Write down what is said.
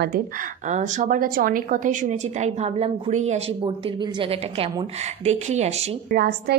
আমাদের সবার কাছে অনেক কথাই শুনেছি, তাই ভাবলাম ঘুরেই আসি বর্তির বিল জায়গাটা কেমন দেখেই আসি। রাস্তায়।